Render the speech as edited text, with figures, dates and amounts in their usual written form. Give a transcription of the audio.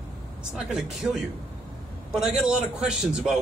It's not going to kill you. But I get a lot of questions about